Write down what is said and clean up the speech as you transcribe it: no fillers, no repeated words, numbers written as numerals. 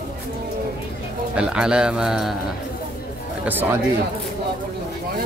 Al-Alamah As-Saudi.